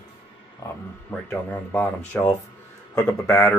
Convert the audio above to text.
Right down there on the bottom shelf. Hook up a battery.